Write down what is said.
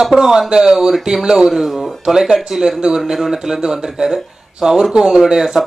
அப்புறம் அந்த ஒரு டீமில் ஒரு தொலைக்காட்சியிலேருந்து ஒரு நிறுவனத்திலேருந்து வந்திருக்காரு. ஸோ அவருக்கும் உங்களுடைய.